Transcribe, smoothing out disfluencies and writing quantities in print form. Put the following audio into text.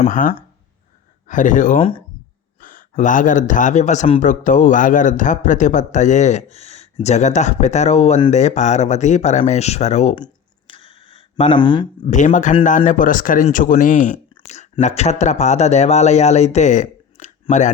నమః. హరి ఓం. వాగర్ధావివ సంపృక్తౌ వాగర్ధ ప్రతిపత్తయే జగతః పితరౌ వందే పార్వతీ పరమేశ్వరౌ. మనం భీమఖండాన్ని పురస్కరించుకుని నక్షత్ర పాద దేవాలయాలైతే మరి.